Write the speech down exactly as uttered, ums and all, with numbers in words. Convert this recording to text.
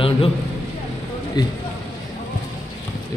Ground हो। ए।